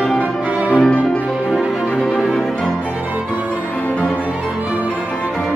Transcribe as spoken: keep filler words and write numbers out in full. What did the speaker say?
(no speech)